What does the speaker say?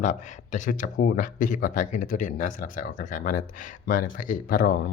หรับในชุดจับคู่นะวิธีปลอดภัยขึ้นในตัวเด่นนะสำหรับสายออกกำลังกายมาในพระเอกพระรอง.